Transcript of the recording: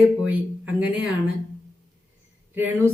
പോയി. അങ്ങനെയാണ് രേണു.